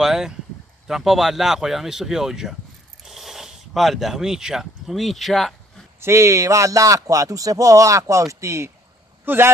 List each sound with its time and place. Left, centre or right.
0.0 s speech: centre
3.0 s a sound: centre
5.9 s speech: right
9.2 s speech: right